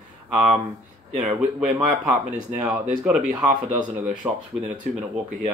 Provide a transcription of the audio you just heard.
You know, where my apartment is now, there's got to be half a dozen of those shops within a 2-minute walk of here.